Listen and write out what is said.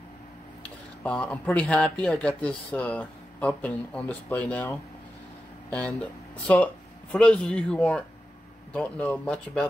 I'm pretty happy I got this up and on display now. And so, for those of you who don't know much about